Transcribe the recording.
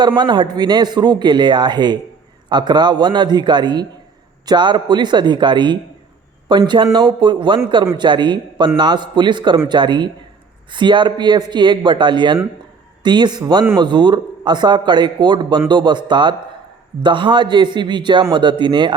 अतिक्रमण हटविणे सुरू केले आहे. 11 वन अधिकारी, 4 पोलीस अधिकारी, 95 वन कर्मचारी, 50 पोलीस कर्मचारी, CRPFची एक बटालियन, 30 वन मजूर असा कडेकोट बंदोबस्तात 10 JCBच्या मदतीने.